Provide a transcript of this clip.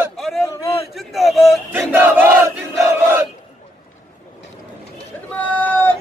RLP जिंदाबाद जिंदाबाद जिंदाबाद।